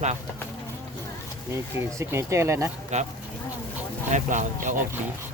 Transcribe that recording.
เปล่า นี่คือ signature เลยนะ ครับ ได้เปล่าจะออกดี